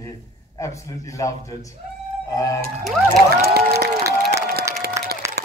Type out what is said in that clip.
Absolutely loved it. Yeah.